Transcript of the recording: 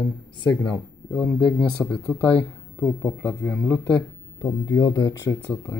Sygnał. I on biegnie sobie tutaj. Tu poprawiłem luty, tą diodę, czy co to